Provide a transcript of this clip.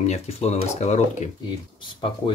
У меня в тефлоновой сковородке и спокойно.